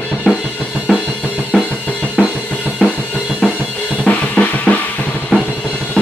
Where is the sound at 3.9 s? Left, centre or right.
Left.